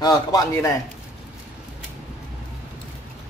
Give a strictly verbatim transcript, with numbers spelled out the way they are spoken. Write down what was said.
À, các bạn nhìn này.